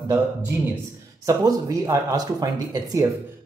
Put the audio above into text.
The Genius. Suppose we are asked to find the HCF.